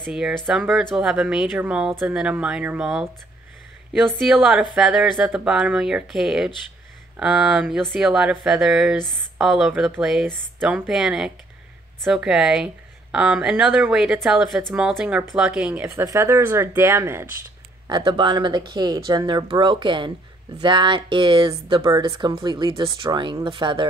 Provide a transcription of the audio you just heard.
A year. Some birds will have a major molt and then a minor molt. You'll see a lot of feathers at the bottom of your cage. You'll see a lot of feathers all over the place. Don't panic. It's okay. Another way to tell if it's molting or plucking, if the feathers are damaged at the bottom of the cage and they're broken, that is the bird is completely destroying the feather.